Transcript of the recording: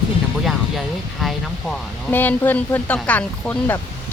กินน่ะบ่ยากหรอกยายเอ้ย ถ่ายนำพ่อเลา แม่น เพิ่นต้องการคนแบบ